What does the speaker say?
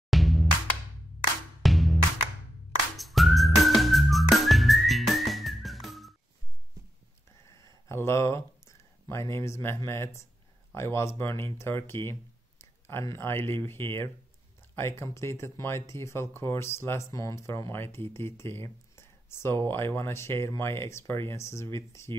Hello, my name is Mehmet. I was born in Turkey and I live here. I completed my TEFL course last month from ITTT, so I want to share my experiences with you.